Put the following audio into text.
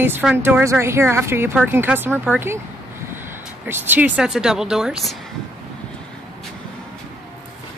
These front doors right here after you park in customer parking. There's two sets of double doors.